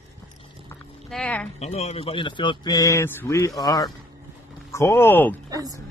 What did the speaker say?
There. Hello, everybody in the Philippines. We are cold. It's